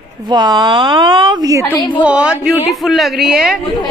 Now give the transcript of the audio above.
वाह, ये तो बहुत ब्यूटीफुल लग रही है।